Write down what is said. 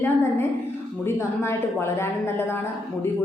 തന്നെ മുടി നന്നായിട്ട് വളരാനും നല്ലതാണ്. മുടി.